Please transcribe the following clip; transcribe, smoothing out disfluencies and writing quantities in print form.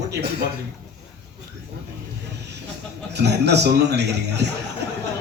போட்டி எப்படி பார்க்குறீங்க? நான் என்ன சொல்லணும்னு நினைக்கிறீங்க?